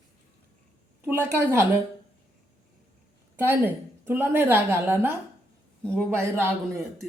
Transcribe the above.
तुला काय झालं? काय नाही, तुला नाही राग आला ना? गो बाई, राग नाही येते.